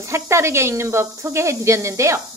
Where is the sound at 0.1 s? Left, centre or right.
Right.